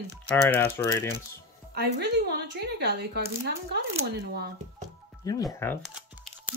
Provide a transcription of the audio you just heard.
Alright, Astral Radiance. I really want a trainer gallery card. We haven't gotten one in a while. Yeah, we have.